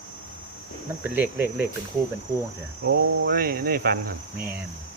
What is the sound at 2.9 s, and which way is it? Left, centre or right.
Cricket, right.